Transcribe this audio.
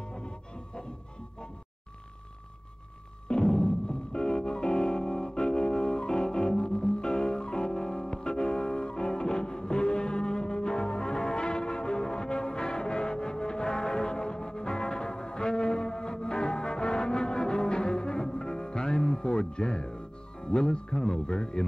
Time for jazz. Willis Conover in